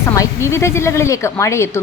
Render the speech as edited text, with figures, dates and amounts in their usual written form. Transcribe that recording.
ദിവസമായി വിവിധ ജില്ലകളിലേക്ക് മഴയെത്തുന്നു.